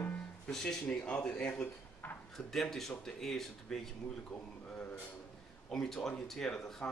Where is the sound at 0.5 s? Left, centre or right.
Centre.